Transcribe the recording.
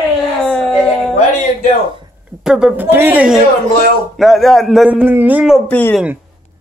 Okay, what are you doing? Beating What are you doing, Blue? No, Nemo beating.